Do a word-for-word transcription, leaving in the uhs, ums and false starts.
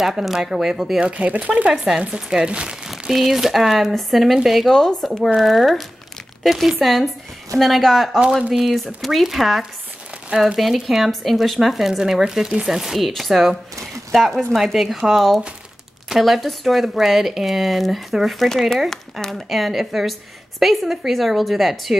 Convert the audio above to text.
Zap in the microwave will be okay, but twenty-five cents, it's good. These um, cinnamon bagels were fifty cents, and then I got all of these three packs of Van de Kamp's English muffins, and they were fifty cents each. So that was my big haul. I love to store the bread in the refrigerator, um, and if there's space in the freezer, we'll do that too.